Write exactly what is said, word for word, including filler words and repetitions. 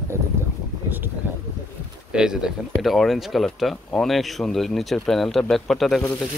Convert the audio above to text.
এদিক হ্যাঁ, এই যে দেখেন, এটা অরেঞ্জ কালারটা অনেক সুন্দর। নিচের প্যানেলটা, ব্যাকপার্টটা দেখো তো দেখি।